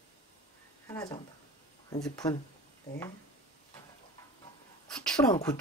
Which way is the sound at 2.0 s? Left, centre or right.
Centre.